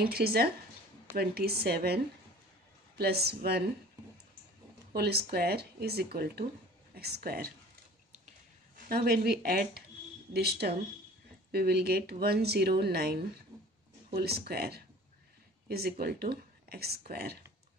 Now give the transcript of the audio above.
9 3 is 27 plus 1 whole square is equal to x square. Now when we add this term, we will get 109 whole square is equal to x square.